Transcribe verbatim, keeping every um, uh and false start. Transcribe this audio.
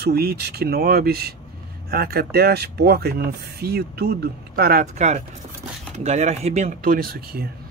Switch, knobs. Caraca, até as porcas, mano. Fio, tudo. Que barato, cara. A galera arrebentou nisso aqui.